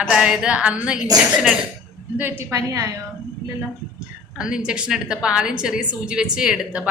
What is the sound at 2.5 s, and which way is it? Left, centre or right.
Speech, right.